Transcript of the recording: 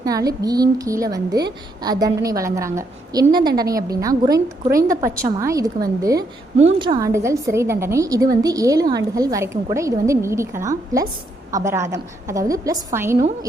4 பியின் கீழே வந்து தண்டனை வழங்குறாங்க. என்ன தண்டனை அப்படின்னா குறைந்தபட்சமாக இதுக்கு வந்து 3 ஆண்டுகள் சிறை தண்டனை. இது வந்து 7 ஆண்டுகள் வரைக்கும் கூட இது வந்து நீடிக்கலாம். ப்ளஸ் அபராதம், அதாவது ப்ளஸ் ஃபைனும்.